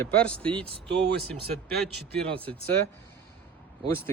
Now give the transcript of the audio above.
Тепер стоїть 185 14C. Ось.